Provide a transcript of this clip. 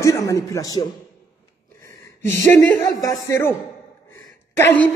La manipulation. Général Valsero, Calibre.